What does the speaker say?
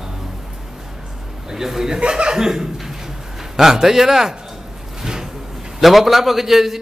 Lagi apa lagi? Ha, tanyalah. Dah berapa lama kerja di sini?